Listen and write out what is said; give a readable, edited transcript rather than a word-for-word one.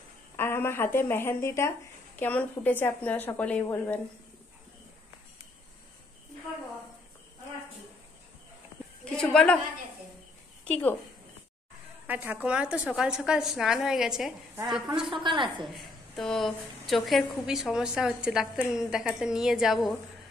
আর আমার হাতে মেহেন্দিটা কেমন ফুটেছে আপনারা সকলেই বলবেন। কিছু বলো কি গো? আর ঠাকুমার তো সকাল সকাল স্নান হয়ে গেছে। এখনো সকাল আছে। তো চোখের খুবই সমস্যা হচ্ছে, ডাক্তার দেখাতে নিয়ে যাব।